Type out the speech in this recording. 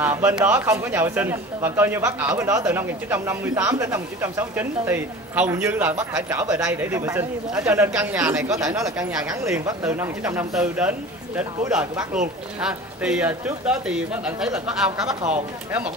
Bên đó không có nhà vệ sinh và coi như bác ở bên đó từ năm 1958 đến năm 1969 thì hầu như là bác phải trở về đây để đi vệ sinh. Cho nên căn nhà này có thể nói là căn nhà gắn liền bác từ năm 1954 đến cuối đời của bác luôn. Thì trước đó thì các bạn thấy là có ao cá Bác Hồ. Một.